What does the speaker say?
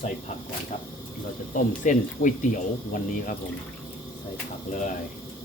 ใส่ผักก่อนครับ เราจะต้มเส้นก๋วยเตี๋ยววันนี้ครับผม ใส่ผักเลย